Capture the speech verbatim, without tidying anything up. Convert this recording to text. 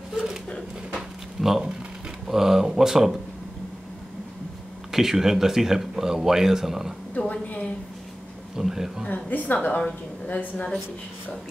Now, uh, what sort of cage you have? Does it have uh, wires or not? Don't have. Don't have. Huh? Uh, this is not the origin. There's another cage. Got.